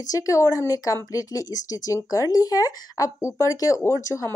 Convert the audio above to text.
नीचे के ओर हमने कम्प्लीटली स्टिचिंग कर ली है। अब ऊपर के ओर जो हम।